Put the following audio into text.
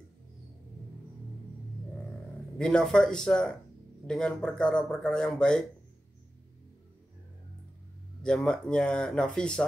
Binafaisa, dengan perkara-perkara yang baik, jamaknya nafisa.